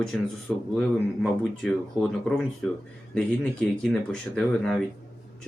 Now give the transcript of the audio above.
Злочин з особливим, мабуть, холоднокровністю негідники, які не пощадили навіть.